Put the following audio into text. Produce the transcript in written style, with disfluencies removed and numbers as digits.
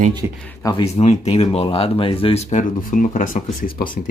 Gente talvez não entenda o meu lado, mas eu espero do fundo do meu coração que vocês possam entender.